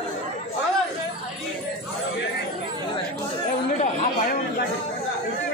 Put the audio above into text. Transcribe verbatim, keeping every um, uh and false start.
ഉണ്ണിട്ടോ ആ പഴം.